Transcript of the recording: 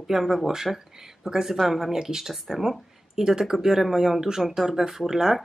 Kupiłam we Włoszech, pokazywałam Wam jakiś czas temu. I do tego biorę moją dużą torbę Furla.